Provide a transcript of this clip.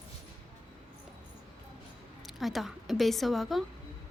ಆಯಿತಾ? ಬೇಯಿಸೋವಾಗ.